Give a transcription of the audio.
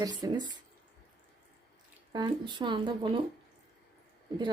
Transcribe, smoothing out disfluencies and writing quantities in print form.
Ben şu anda bunu biraz